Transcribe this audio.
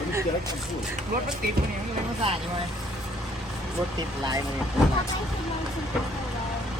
รถมันติดมันนี่มันเลยมาสายใช่ไหม รถติดหลายมันนี่